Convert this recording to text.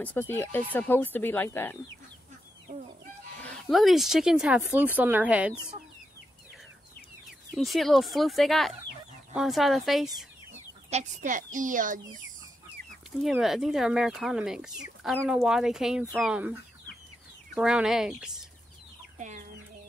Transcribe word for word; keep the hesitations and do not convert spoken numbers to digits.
It's supposed to be. It's supposed to be like that. Look, these chickens have floofs on their heads. You see that little floof they got on the side of the face? That's the ears. Yeah, but I think they're Americana mix. I don't know why they came from brown eggs. Brown.